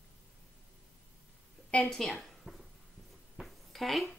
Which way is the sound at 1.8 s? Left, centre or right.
Centre.